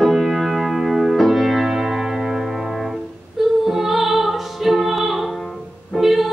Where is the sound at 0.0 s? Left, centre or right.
Centre.